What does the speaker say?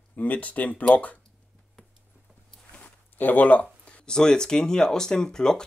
Mit dem Block. Et voilà. So, jetzt gehen hier aus dem Block